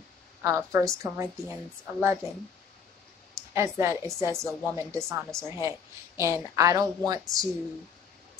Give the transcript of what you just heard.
1 Corinthians 11, as that it says a woman dishonors her head. And I don't want to